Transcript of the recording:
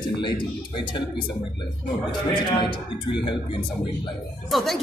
Enlightened. It might help you somewhere in life. No, it's not it might, it will help you in some way in life. So thank you.